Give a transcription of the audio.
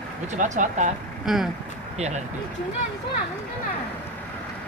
물지 맞춰왔다. 응. 미안해. 준현이 손 안 흔드나?